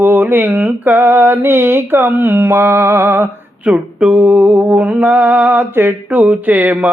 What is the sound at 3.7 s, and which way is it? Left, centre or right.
Mantra, right.